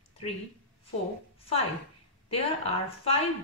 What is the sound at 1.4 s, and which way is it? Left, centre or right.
A woman's voice, centre.